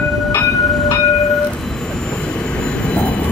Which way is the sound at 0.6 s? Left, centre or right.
Centre.